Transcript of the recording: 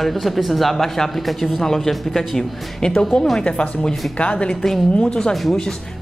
Você precisar baixar aplicativos na loja de aplicativo. Então, como é uma interface modificada, ele tem muitos ajustes.